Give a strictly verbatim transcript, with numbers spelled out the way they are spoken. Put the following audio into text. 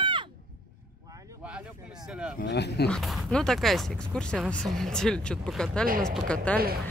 Ну, такая себе экскурсия, на самом деле. Что-то покатали нас, покатали.